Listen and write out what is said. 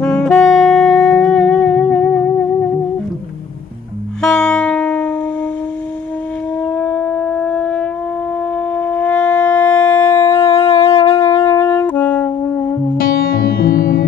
(no speech)